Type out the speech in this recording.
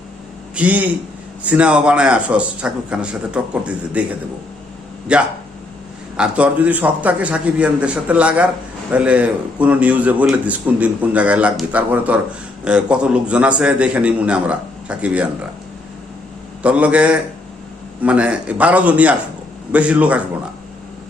কি সিনেমা বানায় আসস, শাকিব খানের সাথে টক্কর দিতে দেখে দেবো, যা। আর তোর যদি শখ থাকে সাকিবিয়ানদের সাথে লাগার, তাহলে কোনো নিউজে বলে দিস কোন দিন কোন জায়গায় লাগবে। তারপরে তোর কত লোকজন আছে দেখে নি মনে আমরা সাকিবিয়ানরা। তোর লগে মানে 12 জনই আসবো, বেশি লোক আসবো না।